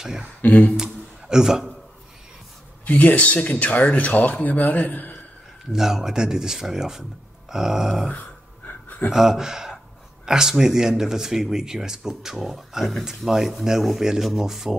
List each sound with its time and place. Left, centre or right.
0.0 s speech: centre
0.4 s speech: left
0.7 s speech: centre
2.8 s speech: left
5.7 s speech: centre
8.1 s a sound: left
9.1 s speech: centre